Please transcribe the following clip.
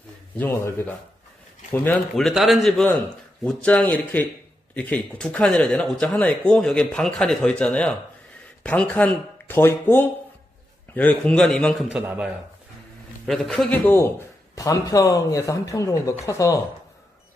이 정도 넓이가. 보면 원래 다른 집은 옷장이 이렇게 있고 두 칸이라 해야 되나? 옷장 하나 있고 여기 반 칸이 더 있잖아요. 반 칸 더 있고 여기 공간이 이만큼 더 남아요. 그래서 크기도 반평에서 한 평 정도 커서.